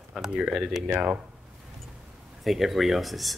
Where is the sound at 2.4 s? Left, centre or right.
Centre.